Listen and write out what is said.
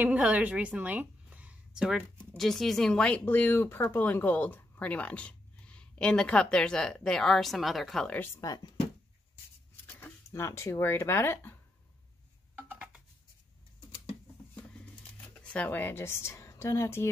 Colors recently. So we're just using white, blue, purple, and gold, pretty much. In the cup, there are some other colors, but not too worried about it. So that way I just don't have to use.